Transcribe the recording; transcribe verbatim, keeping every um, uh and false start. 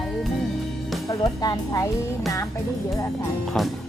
นี่ก็ลดการใช้น้ำไปได้เยอะอะค่ะ ครับ